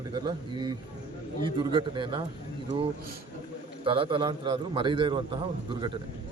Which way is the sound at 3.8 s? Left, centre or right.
Centre.